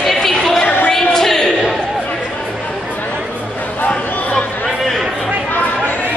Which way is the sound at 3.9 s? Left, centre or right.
Left.